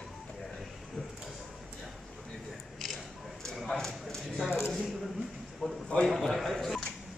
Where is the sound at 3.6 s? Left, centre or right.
Centre.